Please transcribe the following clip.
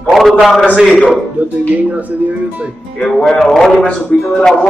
¿Cómo tú estás, Andresito? Yo estoy bien, gracias a Dios, ¿y usted? Qué bueno. Oye, me supiste de la